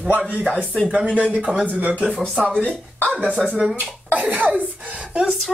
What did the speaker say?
What do you guys think? Let me know in the comments below, okay, from Saweetie. And that's why I said, bye guys. It's